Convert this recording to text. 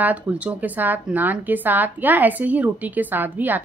कुलचों के साथ, नान के साथ या ऐसे ही रोटी के साथ भी आप।